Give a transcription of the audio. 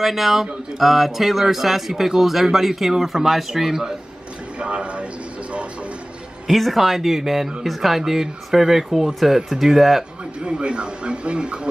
Right now, Taylor, Sassy Pickles, everybody who came over from my stream. Guys, this is awesome. He's a kind dude, man. He's a kind dude. It's very, very cool to do that. What am I doing right now? I'm playing.